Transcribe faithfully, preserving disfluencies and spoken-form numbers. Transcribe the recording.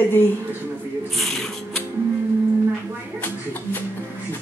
Es una pilla extranjera. Mm, ¿Maguire? Sí. Sí.